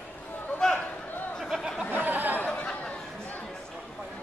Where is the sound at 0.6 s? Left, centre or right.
Centre.